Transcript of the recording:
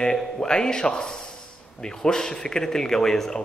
واي شخص بيخش فكرة الجواز أو.